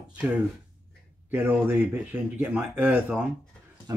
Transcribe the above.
To get all these bits in, to get my earth on and